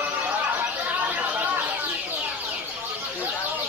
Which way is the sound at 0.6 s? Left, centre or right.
Right.